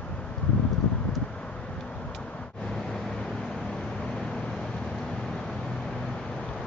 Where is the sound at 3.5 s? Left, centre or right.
Centre.